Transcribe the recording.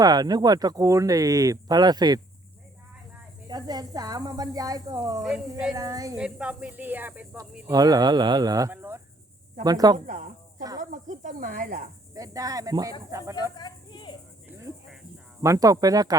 นึกว่าตระกูลไอ้พาราสิต เกษตรสาวมาบรรยายก่อนคืออะไร เป็นบอมมิเลีย เป็นบอมมิเลีย อ๋อเหรอเหรอเหรอ สับปะรด มันต้อง สับปะรดเหรอสับปะรดมาขึ้นต้นไม้เหรอ เป็นได้ มันเป็นสับปะรด มันต้องเป็นอากาศ